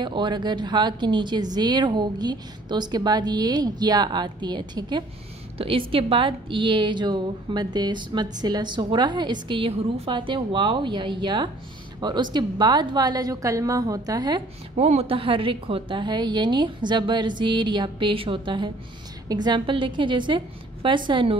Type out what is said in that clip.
और अगर हा के नीचे ज़ेर होगी तो उसके बाद ये या आती है, ठीक है। तो इसके बाद ये जो मद सिला सुग़रा है इसके ये हुरूफ़ आते हैं, वाव या या, और उसके बाद वाला जो कलमा होता है वो मुतहर्रिक होता है, यानी ज़बर, ज़ेर या पेश होता है। एग्जाम्पल देखें, जैसे फ़सनु।